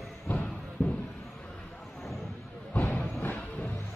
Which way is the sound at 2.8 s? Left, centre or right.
Left.